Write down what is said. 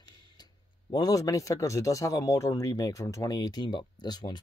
One of those minifigures who does have a modern remake from 2018, but this one's